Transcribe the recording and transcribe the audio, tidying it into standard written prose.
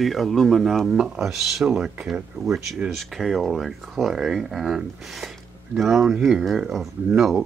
The aluminum silicate, which is kaolin clay, and down here of note,